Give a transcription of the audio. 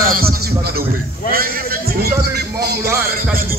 Yan sasi fila de koyi. U ta min tun b'an bolo, an yɛrɛ ta.